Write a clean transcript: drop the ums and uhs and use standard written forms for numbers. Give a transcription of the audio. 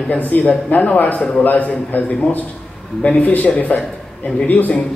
You can see that nanowire cerebrolysin has the most beneficial effect in reducing